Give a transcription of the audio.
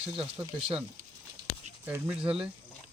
जास्त patient admit झाले.